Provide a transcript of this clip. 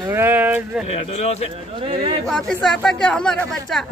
वापिस आता क्या हमारा बच्चा?